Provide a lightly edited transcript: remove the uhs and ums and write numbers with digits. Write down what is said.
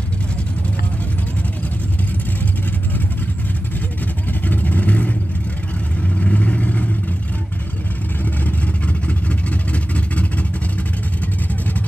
(no speech)